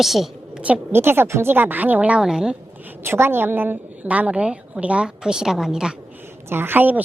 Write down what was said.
Bush, 즉 밑에서 분지가 많이 올라오는 주관이 없는 나무를 우리가 bush라고 합니다. 자, high.